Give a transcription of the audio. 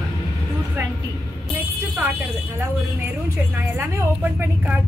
220. Next பார்க்கறது நல்லா ஒரு மெரூன் ஷேட். நான் எல்லாமே ஓப்பன் பண்ணி.